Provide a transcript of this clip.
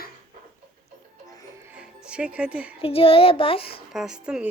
Çek hadi. Videoya baş. Bastım.